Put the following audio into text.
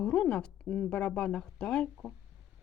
Гру на барабанах тайко.